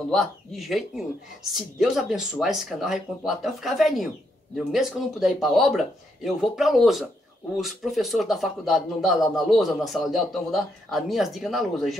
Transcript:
Abandonar? De jeito nenhum. Se Deus abençoar, esse canal vai continuar até eu ficar velhinho. Entendeu? Mesmo que eu não puder ir para a obra, eu vou para a lousa. Os professores da faculdade não dão lá na lousa, na sala de aula, então eu vou dar as minhas dicas na lousa.